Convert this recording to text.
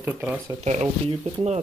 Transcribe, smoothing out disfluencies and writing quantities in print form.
Этот раз это LPU-15.